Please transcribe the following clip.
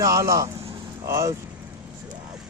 आला.